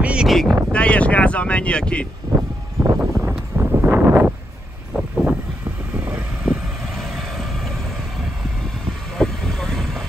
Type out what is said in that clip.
Végig, teljes gázzal menjél ki!